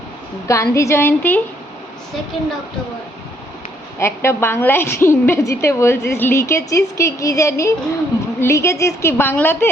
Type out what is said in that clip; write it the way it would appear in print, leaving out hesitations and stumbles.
Gandhi Jayanti? 2nd October. একটা বাংলায় একটা ইংরেজিতে বলছিস, লিখেছিস কি কি জানি, লিখেছিস কি বাংলাতে?